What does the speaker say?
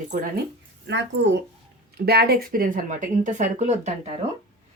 కూడా నాకు bad experience అనమాట. ఇంత సరుకులు వద్దంటారు.